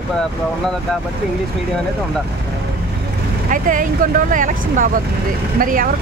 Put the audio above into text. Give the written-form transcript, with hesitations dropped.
ఉన్నది కాబట్టి English medium అనేది ఉండాలి. అయితే ఇంకొన్ని రోజుల్లో ఎలక్షన్ రాబోతుంది, మరి ఎవరు?